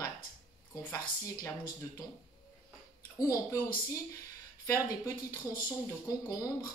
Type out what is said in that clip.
Qu'on farcit avec la mousse de thon. Ou on peut aussi faire des petits tronçons de concombre.